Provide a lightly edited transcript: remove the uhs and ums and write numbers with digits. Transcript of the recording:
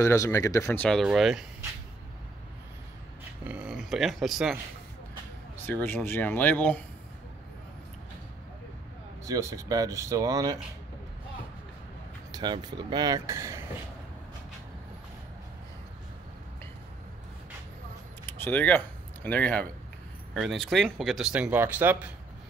It doesn't make a difference either way. But yeah, that's that. It's the original GM label. Z06 badge is still on it. Tab for the back. So there you go. And there you have it. Everything's clean. We'll get this thing boxed up.